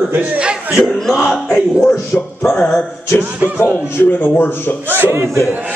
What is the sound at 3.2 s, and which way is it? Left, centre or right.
Speech, right.